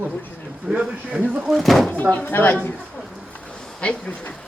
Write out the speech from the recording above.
Следующий. Они заходят. Давайте. А есть ручка?